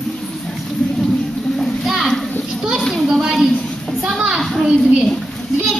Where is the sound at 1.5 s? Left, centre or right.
Centre.